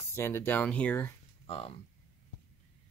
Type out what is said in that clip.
Sanded down here.